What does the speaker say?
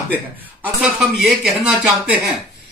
हैं। अक्सर हम ये कहना चाहते हैं।